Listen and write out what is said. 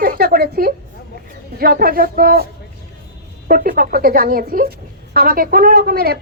চেষ্টা করেছি, যথাযথ কর্তৃপক্ষকে জানিয়েছি, আমাকে কোনো রকমের।